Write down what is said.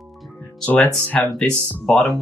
So let's have this bottom